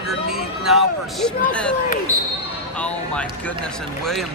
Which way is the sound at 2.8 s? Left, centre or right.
Centre.